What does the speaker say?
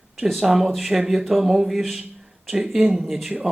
Czy sam od siebie to mówisz, czy inni ci o